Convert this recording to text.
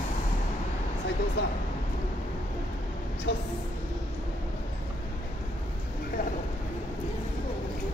斉藤さん、チャス。